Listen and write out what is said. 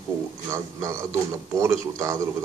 Ku nan a duna bon resultado loke.